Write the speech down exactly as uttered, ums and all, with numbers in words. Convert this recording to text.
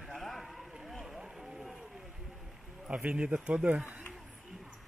Avenida toda.